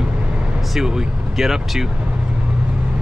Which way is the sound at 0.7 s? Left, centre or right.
Centre.